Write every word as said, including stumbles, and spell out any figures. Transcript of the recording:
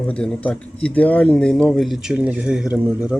Годину. Так, ідеальний новий лічильник Гейгера Мюллера.